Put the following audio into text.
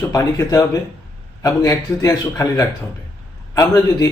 পানি খেতে হবে এবং এক তৃতীয়াংশ খালি রাখতে হবে। আমরা যদি